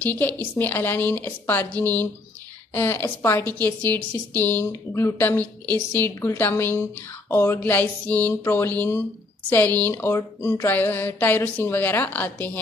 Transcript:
ठीक है, इसमें alanine, asparagine, aspartic acid, cysteine, glutamic acid, glutamine और glycine, proline, serine और टायरोसिन वगैरह आते हैं।